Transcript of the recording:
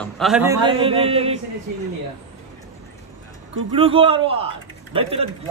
अरे हमारे किसी ने छीन लिया। कुकड़ू को भाई तेरा।